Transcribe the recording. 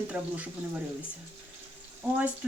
Треба було, щоб вони варилися. Ось.